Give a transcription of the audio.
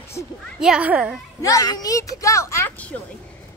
Yeah. No, you need to go, actually.